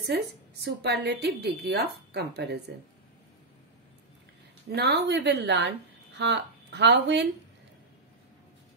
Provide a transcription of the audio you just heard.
This is superlative degree of comparison. Now we will learn how will